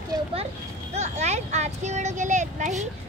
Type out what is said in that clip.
के ऊपर। तो गाइस, आज की वीडियो के लिए इतना ही।